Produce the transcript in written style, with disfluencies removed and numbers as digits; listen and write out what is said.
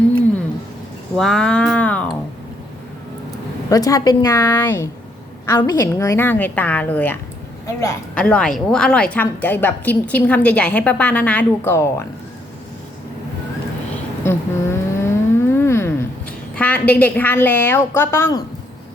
ม ว้าว รสชาติเป็นไง เอาไม่เห็นเงยหน้าเงยตาเลยอะ อร่อย อร่อยโอ้อร่อยชำแบบชิมคำใหญ่ๆให้ป้าๆน้าๆดูก่อน อือหือทานเด็กๆทานแล้วก็ต้อง